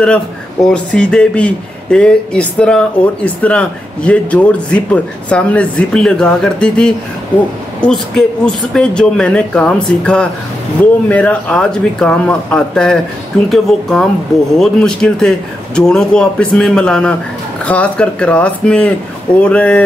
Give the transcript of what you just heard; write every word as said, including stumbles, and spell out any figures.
तरफ और सीधे भी ये इस तरह और इस तरह ये जोड़ जिप सामने जिप लगा करती थी। वो उसके उस पे जो मैंने काम सीखा वो मेरा आज भी काम आता है, क्योंकि वो काम बहुत मुश्किल थे, जोड़ों को आपस में मिलाना, ख़ासकर क्रॉस में और।